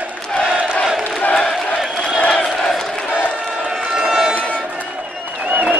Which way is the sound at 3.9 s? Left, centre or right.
Centre.